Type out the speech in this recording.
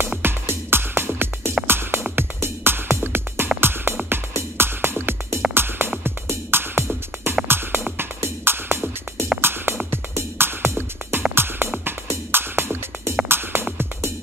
(no speech)